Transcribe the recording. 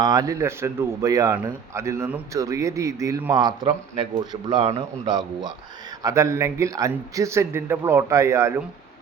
4 ലക്ഷം രൂപയാണ്. അതിൽ നിന്നും ചെറിയ രീതിയിൽ മാത്രം നെഗോഷ്യബിളാണ് ഉണ്ടാകുക. അതല്ലെങ്കിൽ 5 സെൻറ്റിന്റെ പ്ലോട്ടായാലും.